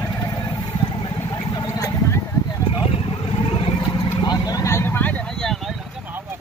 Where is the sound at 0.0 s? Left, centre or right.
Left.